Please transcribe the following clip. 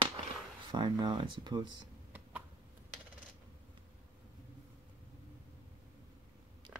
Fine now, I suppose.